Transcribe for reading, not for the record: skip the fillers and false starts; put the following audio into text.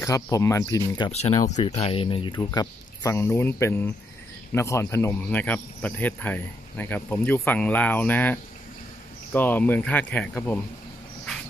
ครับผมมันพินกับ Channel ฟิลไทยใน YouTube ครับ ฝั่งนู้นเป็น นครพนมนะครับ ประเทศไทยนะครับ ผมอยู่ฝั่งลาวนะฮะ ก็เมืองท่าแขกครับผม